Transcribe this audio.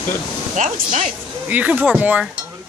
That looks nice. You can pour more.